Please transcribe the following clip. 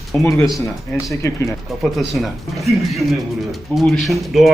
Omurgasına, ense köküne, kafatasına bütün gücümle vuruyorum. Bu vuruşun doğa